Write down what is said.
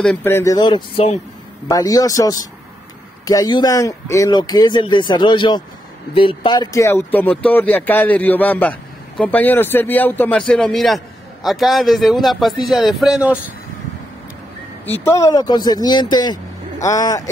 De emprendedores son valiosos, que ayudan en lo que es el desarrollo del parque automotor de acá de Riobamba. Compañeros, Serviauto Marcelo, mira, acá desde una pastilla de frenos y todo lo concerniente a